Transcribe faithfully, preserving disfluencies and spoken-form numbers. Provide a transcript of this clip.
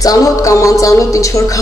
Ծանոթ կամ անծանոթ ինչ-որ։